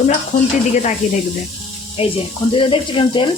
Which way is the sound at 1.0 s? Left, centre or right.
Left.